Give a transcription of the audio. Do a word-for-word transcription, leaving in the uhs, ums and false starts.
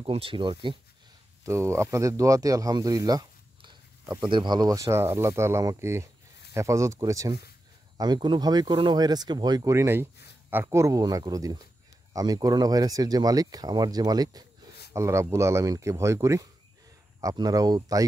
এরকম ছিল আর কি। তো আপনাদের দোয়াতে আলহামদুলিল্লাহ, আপনাদের ভালোবাসা, আল্লাহ তাআলা আমাকে হেফাজত করেছেন। আমি কোনোভাবেই করোনা ভাইরাসকে ভয় করি নাই, আর করবও না কোনো দিন। আমি করোনা ভাইরাসের যে মালিক, আমার যে মালিক আল্লাহ রাব্বুল আলমিনকে ভয় করি। আপনারাও তাই।